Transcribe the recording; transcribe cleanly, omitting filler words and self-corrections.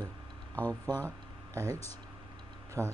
Alpha x plus.